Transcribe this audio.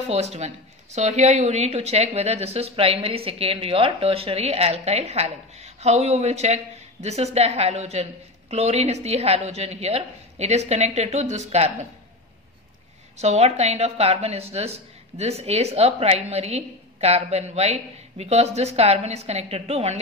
First one. So here you need to check whether this is primary, secondary or tertiary alkyl halide. How you will check? This is the halogen. Chlorine is the halogen here. It is connected to this carbon. So what kind of carbon is this? This is a primary carbon. Why? Because this carbon is connected to only